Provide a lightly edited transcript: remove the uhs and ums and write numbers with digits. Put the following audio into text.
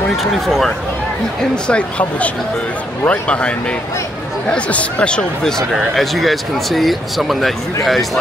2024, the Insight Publishing booth right behind me has a special visitor. As you guys can see, someone that you guys